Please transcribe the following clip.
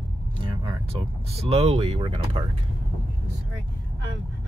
Yeah, all right, so slowly we're gonna park. Sorry.